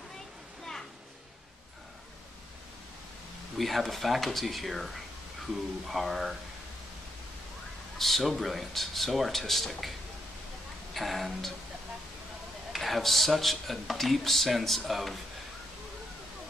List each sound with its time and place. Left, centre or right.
3.5 s speech: centre
8.0 s speech: centre
11.0 s speech: centre
12.7 s speech: centre